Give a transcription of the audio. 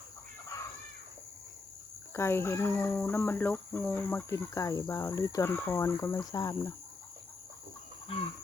ไก่เห็นงูน้ำมันลกงูมากินไก่เปล่าหรือจอนพรก็ไม่ทราบเนาะ